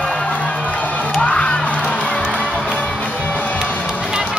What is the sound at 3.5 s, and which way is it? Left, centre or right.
Music, right.